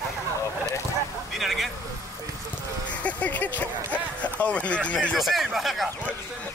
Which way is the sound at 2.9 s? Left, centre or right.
Centre.